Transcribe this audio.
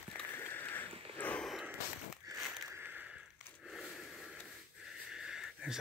There's